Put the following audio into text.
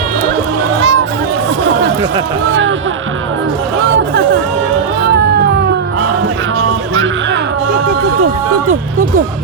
Kuku, kuku, kuku.